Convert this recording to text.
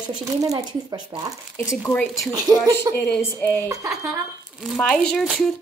So she gave me my toothbrush back. It's a great toothbrush. It is a Miser toothbrush.